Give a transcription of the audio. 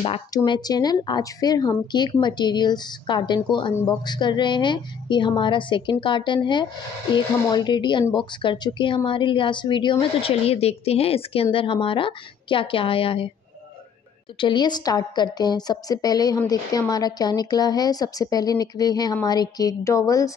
Back to my channel. आज फिर हम cake materials carton को अनबॉक्स कर रहे हैं। ये हमारा सेकंड कार्टन है, एक हम ऑलरेडी अनबॉक्स कर चुके हैं हमारे लास्ट वीडियो में। तो चलिए देखते हैं इसके अंदर हमारा क्या क्या आया है। तो चलिए स्टार्ट करते हैं। सबसे पहले हम देखते हैं हमारा क्या निकला है। सबसे पहले निकले हैं हमारे केक डॉवल्स।